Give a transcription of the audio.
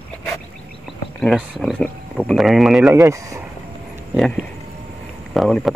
Guys, alis na. Pupunta kami Manila, guys. Yan. Bago lipat.